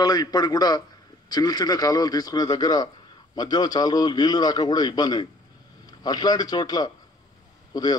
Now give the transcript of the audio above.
ఇప్పటికి కూడా చిన్న చిన్న కాలువలు తీసుకునే దగ్గర మధ్యలో చాలా రోజులు నీళ్లు రాక కూడా ఇబ్బంది అయింది. అట్లాంటి చోట్ల కొద్దిగా.